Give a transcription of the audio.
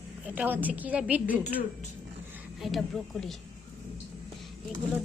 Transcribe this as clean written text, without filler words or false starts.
এটা হচ্ছে কি বিটরুট, এটা ব্রোকলি। এগুলো।